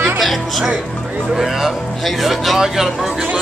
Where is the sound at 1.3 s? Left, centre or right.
Centre.